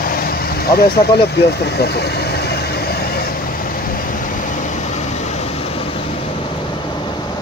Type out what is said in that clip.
अब यसलाई कसले व्यवस्थापन गर्छ?